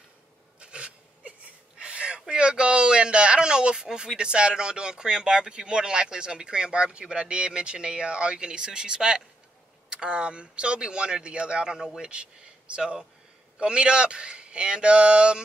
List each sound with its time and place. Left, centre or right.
0.6 s a sound: right
2.2 s speech: right
12.1 s speech: right